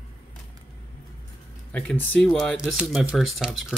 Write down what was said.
I can see why this is my first Topps Chrome.